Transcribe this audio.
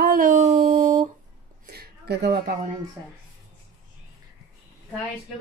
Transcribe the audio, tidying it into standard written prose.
Hello! Gagawa pa ako ng isa. Guys, look.